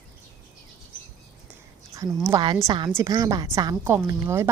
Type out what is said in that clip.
ขนมหวาน 35 บาท 3 กล่อง 100 บาท